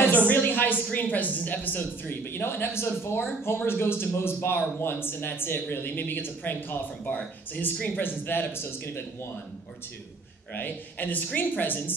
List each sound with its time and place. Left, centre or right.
0.3 s a sound: left
0.9 s a man's voice: left
10.5 s a man's voice: left